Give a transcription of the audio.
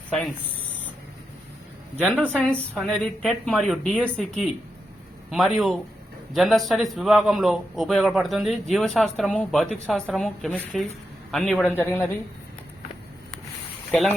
Science, general science అనేది TET మరియు డిఎస్సికి మరియు జనరల్ స్టడీస్ విభాగంలో ఉపయోగపడుతుంది. జీవశాస్త్రము, భౌతిక శాస్త్రము, కెమిస్ట్రీ అన్ని ఇవ్వడం జరిగినది. తెలంగాణ.